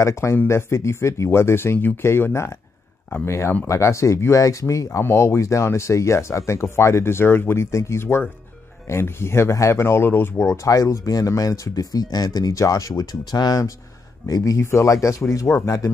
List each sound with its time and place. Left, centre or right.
0.0 s speech: left
4.8 s speech: left
7.7 s speech: left
10.3 s speech: left
14.2 s speech: left
14.6 s speech: left